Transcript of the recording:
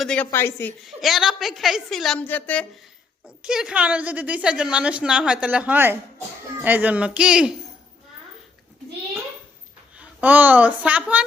দিকে পাইছি। এর অপেক্ষায় ছিলাম যাতে ক্ষীর খাওয়ানোর যদি দুই চারজন মানুষ না হয় তাহলে হয়, এই জন্য কি। ও সাফান।